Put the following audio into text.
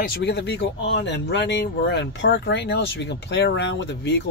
So we got the vehicle on and running. We're in park right now, so we can play around with the vehicle.